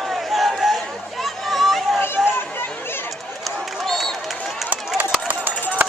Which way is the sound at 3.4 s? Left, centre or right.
Centre.